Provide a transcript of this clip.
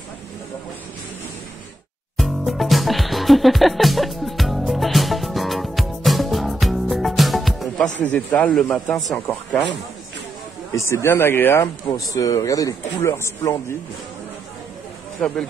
On passe les étals, le matin c'est encore calme. Et c'est bien agréable pour se... Regardez les couleurs splendides. Très belle.